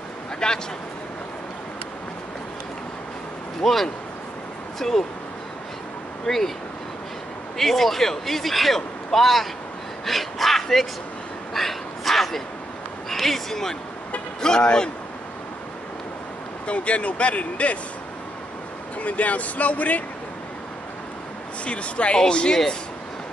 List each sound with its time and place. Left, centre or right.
0.4 s speech: left
3.6 s speech: centre
6.2 s speech: centre
7.5 s speech: centre
11.5 s a sound: centre
13.1 s speech: centre
16.6 s speech: left
18.9 s speech: left
21.6 s speech: left
22.1 s speech: left